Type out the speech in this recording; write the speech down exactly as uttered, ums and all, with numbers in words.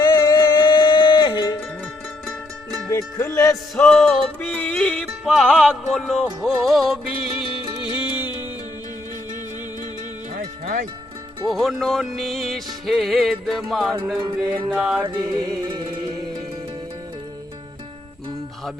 দেখলে ছবি পাগল হবি, কোনো নিষেধ মানবে না রে। ভাবে।